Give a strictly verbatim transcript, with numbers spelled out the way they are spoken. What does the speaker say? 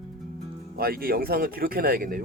아, 이게 영상을 기록해놔야겠네.